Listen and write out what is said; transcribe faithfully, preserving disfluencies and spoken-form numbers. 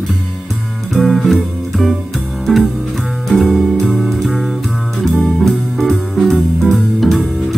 (no speech)